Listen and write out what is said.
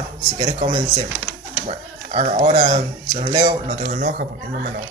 Si querés comencemos. Bueno, ahora se los leo, lo tengo en hoja porque no me lo.